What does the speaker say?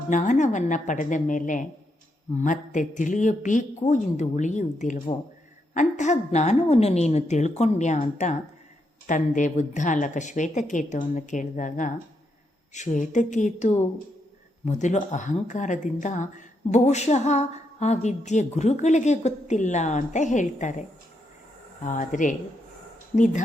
ಜ್ಞಾನವನ್ನು ಪಡೆದ ಮೇಲೆ ಮತ್ತೆ ತಿಳಿಯಬೇಕು ಎಂದು ಉಳಿಯುವುದಿಲ್ಲವೋ ಅಂತಹ ಜ್ಞಾನವನ್ನು ನೀನು ತಿಳ್ಕೊಂಡ್ಯಾ ಅಂತ ತಂದೆ ಉದ್ದಾಲಕ ಶ್ವೇತಕೇತುವನ್ನು ಕೇಳಿದಾಗ, ಶ್ವೇತಕೇತು ಮೊದಲು ಅಹಂಕಾರದಿಂದ ಬಹುಶಃ ಆ ವಿದ್ಯೆ ಗುರುಗಳಿಗೆ ಗೊತ್ತಿಲ್ಲ ಅಂತ ಹೇಳ್ತಾರೆ. ಆದರೆ.